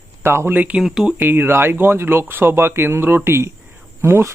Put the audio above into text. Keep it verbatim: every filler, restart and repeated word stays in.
তাহলে কিন্তু এই রায়গঞ্জ লোকসভা কেন্দ্রটি।